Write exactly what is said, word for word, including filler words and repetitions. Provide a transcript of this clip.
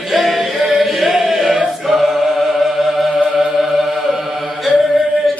Киевской.